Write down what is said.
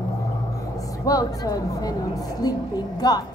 Sweltered venom sleeping got.